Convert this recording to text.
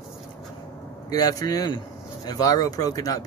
Good afternoon. EnviroPro could not